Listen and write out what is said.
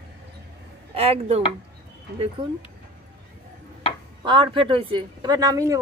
একদম দেখুন পারফেক্ট হয়েছে। এবার নামিয়ে নেব।